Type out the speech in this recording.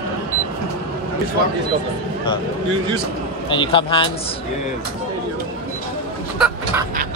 This one is got. You And you come hands. Yes.